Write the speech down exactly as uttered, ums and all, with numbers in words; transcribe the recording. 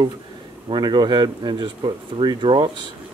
We're gonna go ahead and just put three drops.